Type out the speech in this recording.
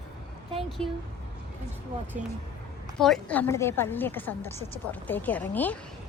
Thank you for watching. അപ്പോൾ നമ്മളിതേ പള്ളിയൊക്കെ സന്ദർശിച്ച് പുറത്തേക്ക് ഇറങ്ങി.